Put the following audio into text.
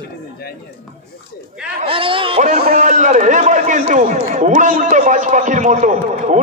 পরের বল, আর এবার কিন্তু উড়ন্ত বাজ পাখির মতো।